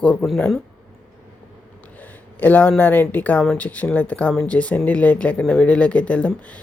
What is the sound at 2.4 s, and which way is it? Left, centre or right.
Speech, left.